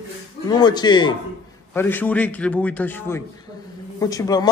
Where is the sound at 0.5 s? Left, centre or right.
Centre.